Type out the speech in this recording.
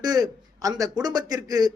அந்த குடும்பத்திற்கு.